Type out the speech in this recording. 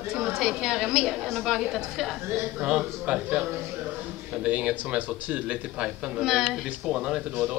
Timotej kan göra mer än att bara hitta ett frö. Ja, verkligen. Men det är inget som är så tydligt i pipen, men vi spånar lite då och då.